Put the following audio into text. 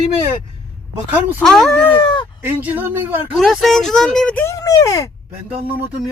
Değil mi? Bakar mısın evlere? Angela'nın evi arkadaşlar. Burası Angela'nın evi değil mi? Ben de anlamadım.